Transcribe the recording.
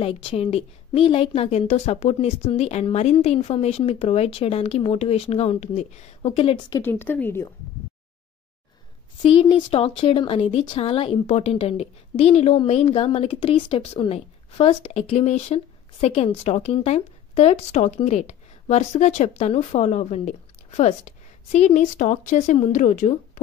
Like చేయండి. మీ like నాకు ఎంతో సపోర్ట్ని ఇస్తుంది అండ్ మరింత ఇన్ఫర్మేషన్ మీకు ప్రొవైడ్ చేయడానికి మోటివేషన్గా ఉంటుంది. Okay, let's get into the video. సీడ్ని stock చేయడం అనేది చాలా ఇంపార్టెంట్ అండి. దీనిలో మెయిన్గా మనకి 3 స్టెప్స్ ఉన్నాయి. First acclimation, second stocking time, third stocking rate. వరుసగా చెప్తాను, ఫాలో అవ్వండి. ఫస్ట్, సీడ్ని స్టాక్ చేసే ముందు రోజు